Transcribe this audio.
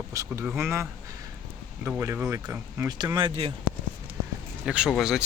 Запуску двигуна, доволі велика мультимедіа. Якщо вас